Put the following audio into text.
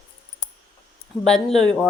Banloy.